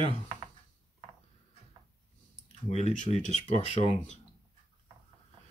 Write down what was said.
We literally just brush on.